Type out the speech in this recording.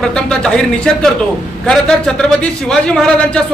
प्रथमतः जाहीर निषेध करतो. खरं तर छत्रपती शिवाजी महाराजांच्या.